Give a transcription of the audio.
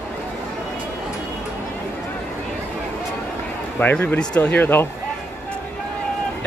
But everybody's still here though.